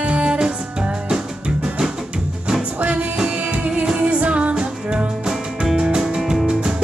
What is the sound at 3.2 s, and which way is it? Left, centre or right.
Music, right.